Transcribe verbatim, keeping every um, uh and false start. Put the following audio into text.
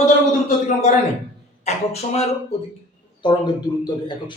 তরঙ্গ দূরত্ব অতিক্রম করে নাই। একক সময়ের অধিক তরঙ্গের দূরত্ব একক।